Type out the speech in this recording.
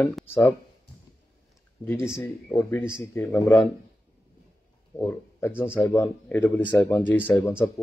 साहब, डीडीसी और बीडीसी के मेम्बरान और एक्शन साहिबान, एडब्ल्यू साहिबान, जेई साहिबान, सबको।